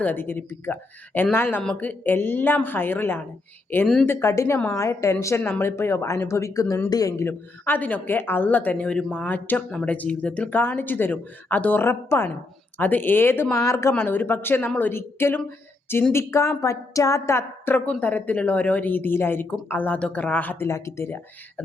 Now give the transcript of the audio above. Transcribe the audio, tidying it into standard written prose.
അധികരിപ്പിക്കുക. എന്നാൽ നമുക്ക് എല്ലാം ഹൈറിലാണ്. എന്ത് കഠിനമായ ടെൻഷൻ നമ്മളിപ്പോൾ അനുഭവിക്കുന്നുണ്ട് എങ്കിലും അതിനൊക്കെ അള്ള തന്നെ ഒരു മാറ്റം നമ്മുടെ ജീവിതത്തിൽ കാണിച്ചു തരും. അതുറപ്പാണ്. അത് ഏത് മാർഗമാണ്, ഒരു പക്ഷേ നമ്മൾ ഒരിക്കലും ചിന്തിക്കാൻ പറ്റാത്ത അത്രക്കും തരത്തിലുള്ള ഓരോ രീതിയിലായിരിക്കും അള്ളാഹ് അതൊക്കെ റാഹത്തിലാക്കി തരിക.